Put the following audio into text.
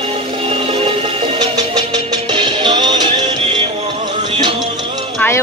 Ayaw.